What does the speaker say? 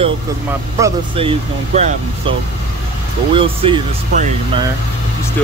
Because my brother said he's gonna grab them, so. But we'll see in the spring, man. If you still.